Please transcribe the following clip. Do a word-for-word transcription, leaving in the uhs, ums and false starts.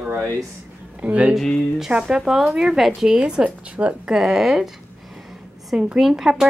Rice, And veggies. Chopped up all of your veggies, which look good. Some green pepper.